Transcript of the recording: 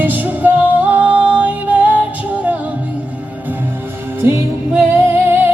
Шукай вечорами, ти в мене.